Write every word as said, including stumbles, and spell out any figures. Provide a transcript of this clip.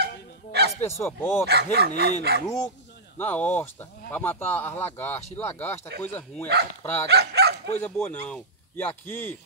As pessoas botam veneno no, na horta para matar as lagartas. E lagarta é coisa ruim, é praga, coisa boa não. E aqui.